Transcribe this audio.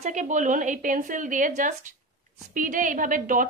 বাচ্চাকে বলুন এই পেন্সিল দিয়ে জাস্ট স্পিডে এইভাবে ডট।